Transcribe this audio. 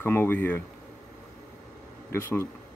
Come over here. This one's.